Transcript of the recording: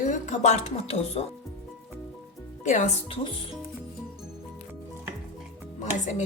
Kabartma tozu, biraz tuz. Malzeme.